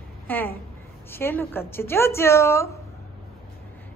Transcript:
হ্যাঁ, সে লুকাচ্ছে। জোজো।